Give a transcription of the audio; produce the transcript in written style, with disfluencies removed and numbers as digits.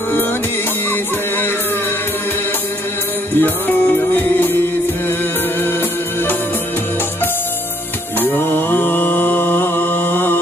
Yani.